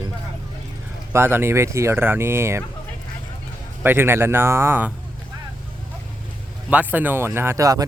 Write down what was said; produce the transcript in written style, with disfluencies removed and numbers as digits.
ว่าตอนนี้เวทีเรานี่ ไปถึงไหนแล้วเนาะ วัดสโนนนะฮะแต่ว่าเพิ่น